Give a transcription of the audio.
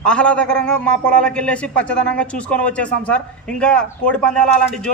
ఆహ్లాదకరంగా మా పొలాలకు వెళ్ళేసి పచ్చదనంగా చూసుకొని వచ్చేసాం సార్. ఇంకా కోడి పందాలు అలాంటి.